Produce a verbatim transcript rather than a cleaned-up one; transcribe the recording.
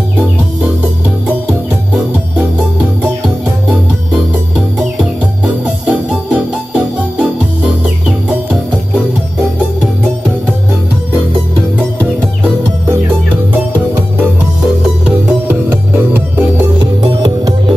(no speech)